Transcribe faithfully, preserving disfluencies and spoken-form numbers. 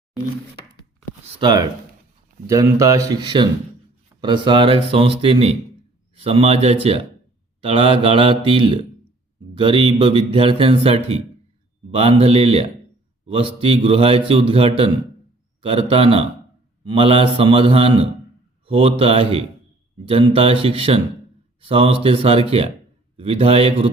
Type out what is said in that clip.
Start. जनता शिक्षण प्रसारक संस्थेने समाजाच्या तळागाळातील गरीब विद्यार्थ्यांसाठी बांधलेल्या वसतिगृहाचे उद्घाटन करताना मला समाधान होत आहे. जनता शिक्षण संस्थेसारख्या विधायक.